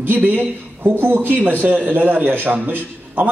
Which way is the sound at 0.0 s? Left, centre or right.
Right.